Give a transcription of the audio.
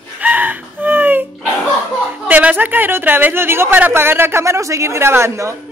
Ay. ¿Te vas a caer otra vez? Lo digo para apagar la cámara o seguir grabando.